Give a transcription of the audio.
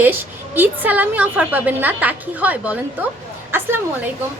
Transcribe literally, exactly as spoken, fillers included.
ঈদ সালামি অফার পাবেন না তা কি হয় বলেন তো? আসসালামু আলাইকুম।